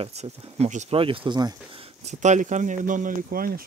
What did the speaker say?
Це, може справді хто знає. Це та лікарня відновного лікування, що